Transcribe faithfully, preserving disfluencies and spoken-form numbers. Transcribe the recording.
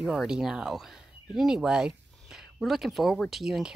You already know. But anyway, we're looking forward to you and